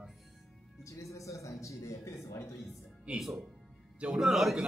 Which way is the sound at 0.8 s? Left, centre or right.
Left.